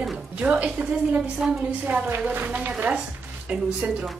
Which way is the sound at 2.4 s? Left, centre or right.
Right.